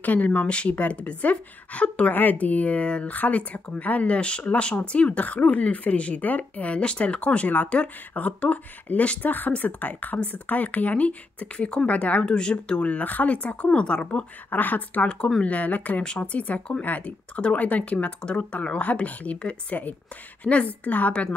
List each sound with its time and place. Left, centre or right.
0.0 s speech: left
14.5 s a woman's voice: left
16.0 s speech: left